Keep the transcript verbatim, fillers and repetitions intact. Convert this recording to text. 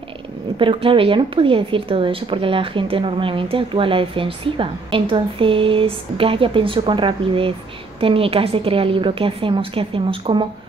Pero claro, ella no podía decir todo eso porque la gente normalmente actúa a la defensiva. Entonces Gaia pensó con rapidez: técnicas de crea libro, ¿qué hacemos? ¿Qué hacemos? ¿Cómo?